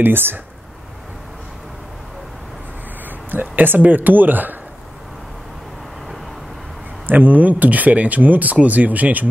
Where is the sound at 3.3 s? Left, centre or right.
Right.